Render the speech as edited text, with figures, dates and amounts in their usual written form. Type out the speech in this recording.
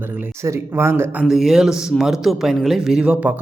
சரி வாங்க, அந்த 7 மருத்துவ பயன்களை விரிவாக பார்க்கலாம்.